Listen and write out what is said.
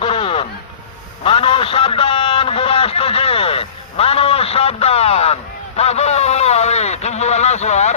করুন। মানুষ সাবধান, ঘোড়া আসতেছে, মানুষ সাবধান। পাগল লাগলো আমি ঠিক না সোয়ার।